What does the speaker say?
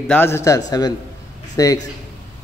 Dance star 7 6.